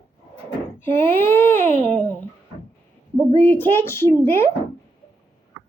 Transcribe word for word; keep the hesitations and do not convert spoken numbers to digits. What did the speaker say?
He. Bu büyüteç şimdi.